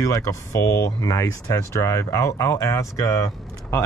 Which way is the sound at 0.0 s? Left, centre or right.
Left.